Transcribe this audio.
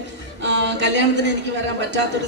കല്യാണത്തിന് എനിക്ക് വരാൻ പറ്റാത്തൊരു.